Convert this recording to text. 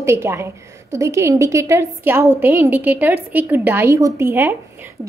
होते क्या हैं? तो देखिए इंडिकेटर्स क्या होते हैं। इंडिकेटर्स एक डाई होती है।